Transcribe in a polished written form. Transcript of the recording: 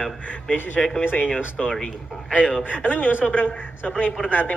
May share kami sa inyo story. Ayo, alam niyo, sobrang, sobrang importante.